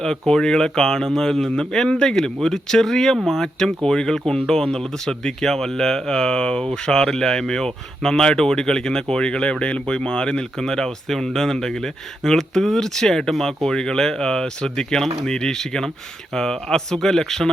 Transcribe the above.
കോഴികളെ കാണുന്നതിൽ നിന്നും എന്തെങ്കിലും ഒരു ചെറിയ മാറ്റം കോഴികൾക്കുണ്ടോ എന്നുള്ളത് ശ്രദ്ധിക്കുക. വല്ല ഉഷാറില്ലായ്മയോ നന്നായിട്ട് ഓടിക്കളിക്കുന്ന കോഴികളെ എവിടെയെങ്കിലും പോയി മാറി നിൽക്കുന്ന ഒരവസ്ഥയുണ്ടെന്നുണ്ടെങ്കിൽ നിങ്ങൾ തീർച്ചയായിട്ടും ആ കോഴികളെ ശ്രദ്ധിക്കണം, നിരീക്ഷിക്കണം. അസുഖ ലക്ഷണ.